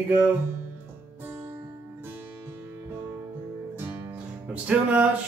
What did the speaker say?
Go. I'm still not